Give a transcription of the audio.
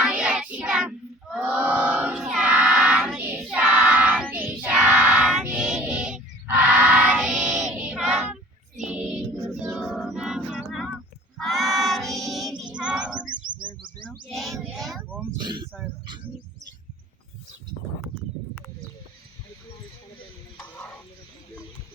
రక్షితం. ఓం శాంతి శాంతి శాంతి. హరి ఓం శ్రీ గురు నమః. హరి ఓం. జై గురుదేవ్. జై గురుదేవ్. ఓం శ్రీ సాయిరామ్.